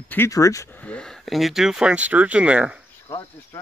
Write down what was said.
Teitridge, and you do find sturgeon there.